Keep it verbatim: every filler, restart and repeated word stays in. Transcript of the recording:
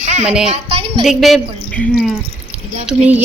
মানে দেখবে তুমি।